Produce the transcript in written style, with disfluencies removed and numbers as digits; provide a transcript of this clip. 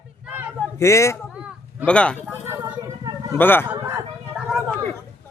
हे बघा बघा.